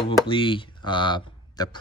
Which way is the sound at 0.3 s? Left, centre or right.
Centre.